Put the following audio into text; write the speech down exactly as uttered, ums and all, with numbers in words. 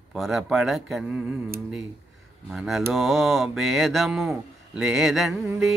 పొరపడకండి, మనలో భేదము లేదండి.